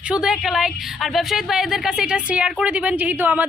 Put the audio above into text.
শুধু একটা লাইক, আর ব্যবসায়িক ভাইদের কাছে এটা শেয়ার করে দিবেন, যেহেতু আমাদের।